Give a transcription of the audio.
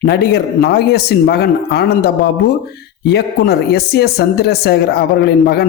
நடிகர் நாகேஷின் மகன் ஆனந்தபாபு, இயக்குனர் SA Chandrasekhar அவர்களின் மகன்.